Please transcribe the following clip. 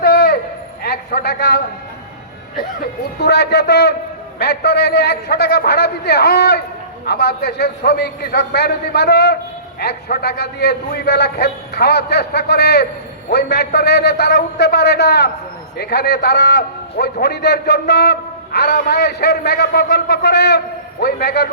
100 টাকা উত্তরায় যেতে মেট্রো রেলে 100 টাকা ভাড়া দিতে হয়। আমার দেশের শ্রমিক, কৃষক, মেহনতি মানুষ 100 টাকা দিয়ে দুই বেলা খাওয়ার চেষ্টা করে, ওই মেট্রো রেলে তারা উঠতে পারে না। এখানে তারা ওই ধনীদের জন্য আরামায়েশের মেগা প্রকল্প করে, ওই মেগা।